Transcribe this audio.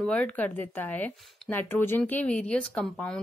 Convert कर देता है नाइट्रोजन के वेरियस कंपाउंड।